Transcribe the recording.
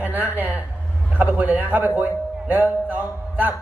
ชนะเนี่ย เข้าไปคุยเลยนะ เข้าไปคุยหนึ่งสองสาม